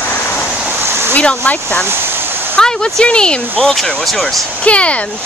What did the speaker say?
We don't like them. Hi, what's your name? Walter, what's yours? Kim.